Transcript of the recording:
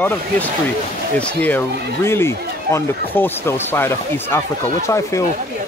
Lot of history is here, really on the coastal side of East Africa, which I feel